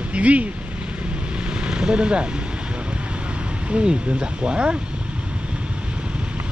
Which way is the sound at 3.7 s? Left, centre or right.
Right.